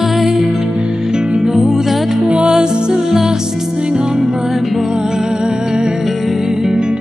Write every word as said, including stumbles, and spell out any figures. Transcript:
You know that was the last thing on my mind.